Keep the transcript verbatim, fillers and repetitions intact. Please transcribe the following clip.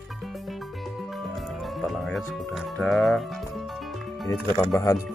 Nah, talang air sudah ada. Ini juga tambahan.